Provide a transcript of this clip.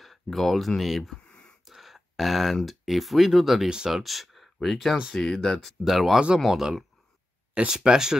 Gold nib. And if we do the research, we can see that there was a model, especially.